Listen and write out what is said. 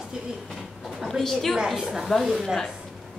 Still eat. But eat less lah, eat but eat less.